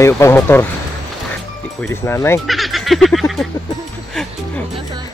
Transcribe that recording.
Layo pang motor. Di pwede sa nanay.